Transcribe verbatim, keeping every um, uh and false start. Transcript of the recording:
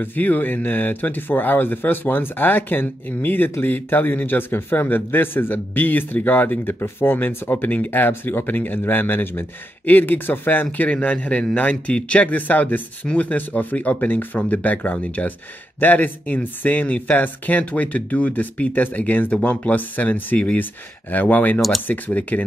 Review in uh, twenty-four hours, the first ones, I can immediately tell you, Ninjas, confirm that this is a beast regarding the performance, opening apps, reopening, and RAM management. eight gigs of RAM, Kirin nine hundred ninety. Check this out, this smoothness of reopening from the background, Ninjas. That is insanely fast. Can't wait to do the speed test against the OnePlus seven series, uh, Huawei Nova six with the Kirin